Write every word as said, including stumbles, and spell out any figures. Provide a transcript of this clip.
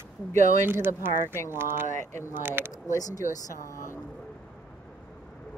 Go into the parking lot and like listen to a song.